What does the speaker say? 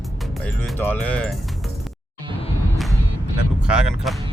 ไปลุยต่อเลย รับลูกค้ากันครับ